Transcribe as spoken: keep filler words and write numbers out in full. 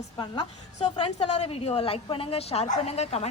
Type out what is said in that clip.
பண்ணலாம். So friends எல்லாரும் வீடியோவை லைக் பண்ணுங்கள், ஷேர் பண்ணுங்கள், கமெண்ட்.